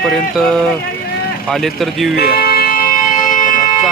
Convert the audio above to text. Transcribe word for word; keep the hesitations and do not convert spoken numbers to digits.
पर्यंत आले तर देऊया. बघा.